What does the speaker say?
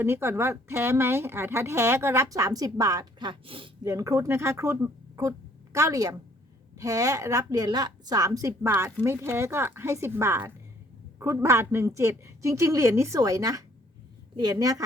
นี้ก่อนว่าแท้ไหมถ้าแท้ก็รับ 30 บาทค่ะ เหรียญครุฑนะคะ ครุฑเก้าเหลี่ยม แท้รับเหรียญละ 30 บาท ไม่แท้ก็ให้ 10 บาท ครุฑบาท17จริง ๆ เหรียญนี้สวยนะ เหรียญเนี่ยค่ะ